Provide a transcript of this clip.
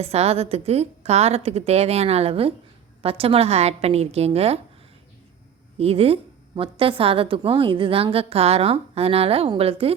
சாதத்துக்கு காரத்துக்கு தேவையான அளவு பச்சை மிளகாய் ஆட் பண்ணியிருக்கேங்க. இது மொத்த சாதத்துக்கும் இதுதாங்க காரம். அதனால் உங்களுக்கு.